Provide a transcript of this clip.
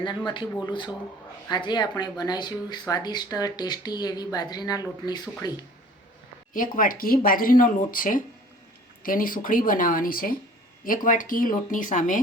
ચેનલમાંથી બોલું છું. આજે આપણે બનાવીશું સ્વાદિષ્ટ ટેસ્ટી એવી બાજરીના લોટની સુખડી. એક વાટકી બાજરીનો લોટ છે, તેની સુખડી બનાવવાની છે. એક વાટકી લોટની સામે.